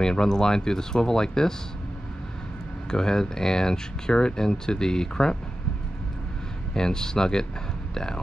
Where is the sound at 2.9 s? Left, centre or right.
Centre.